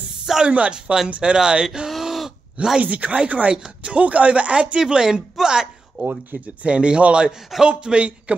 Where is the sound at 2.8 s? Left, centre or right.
Right; by 5.6 s centre.